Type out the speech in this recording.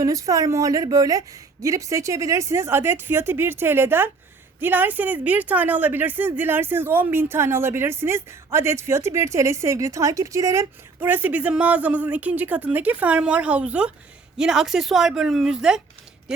Fermuarları böyle girip seçebilirsiniz. Adet fiyatı 1 TL'den. Dilerseniz bir tane alabilirsiniz. Dilerseniz 10.000 tane alabilirsiniz. Adet fiyatı 1 TL sevgili takipçilerim. Burası bizim mağazamızın ikinci katındaki fermuar havuzu. Yine aksesuar bölümümüzde.